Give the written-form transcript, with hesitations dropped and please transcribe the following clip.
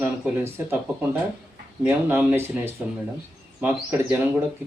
అనుకూలిస్తే తప్పకుండా మేము నామినేషన్ వేస్తాం మేడం. మాకు ఇక్కడ జనం కూడా.